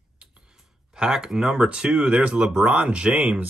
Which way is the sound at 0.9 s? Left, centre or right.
Centre.